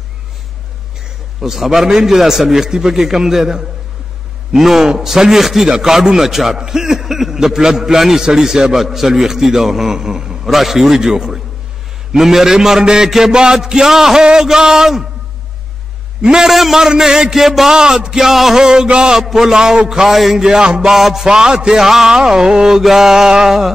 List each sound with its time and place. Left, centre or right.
1.4 s a man's voice: centre
10.4 s a man's voice: centre
16.2 s a man's voice: centre
16.4 s a man's voice: centre
17.7 s a man's voice: centre
18.6 s mantra: centre
19.2 s a man's voice: centre